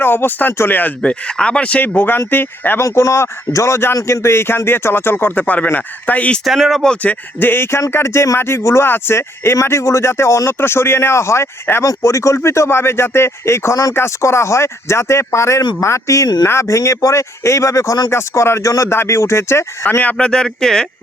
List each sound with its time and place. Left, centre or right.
0.0 s speech: left
1.0 s speech: centre; by 2.8 s left
2.8 s speech: left
6.4 s speech: centre
7.0 s speech: left
11.7 s speech: left
12.0 s speech: left
16.5 s speech: left
18.1 s speech: left
20.1 s speech: centre